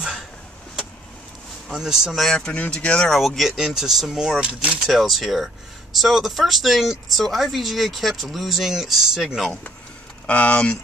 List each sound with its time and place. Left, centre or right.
1.7 s speech: centre
2.1 s speech: centre
2.5 s speech: left
3.0 s speech: centre
4.4 s speech: right
4.7 s speech: centre
10.2 s speech: left